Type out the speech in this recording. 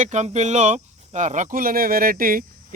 కంపెనీలో రకుల్ అనే వెరైటీ.